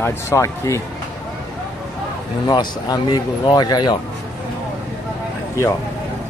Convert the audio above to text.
Só aqui no nosso amigo loja aí, ó. Aqui, ó.